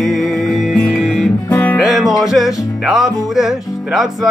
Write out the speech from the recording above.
Ne možeš da budeš trag.